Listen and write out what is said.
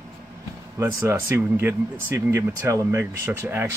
Let's see if we can get Mattel and Mega Construx action.